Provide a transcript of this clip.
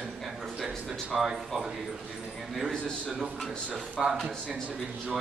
And reflects the Thai quality of living. And there is a sanukness, a fun, a sense of enjoyment.